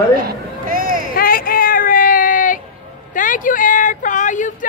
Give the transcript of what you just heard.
Hey, Eric. Thank you, Eric, for all you've done.